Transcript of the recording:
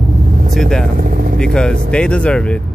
to them because they deserve it.